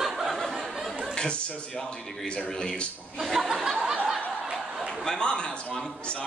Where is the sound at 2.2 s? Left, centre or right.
Left.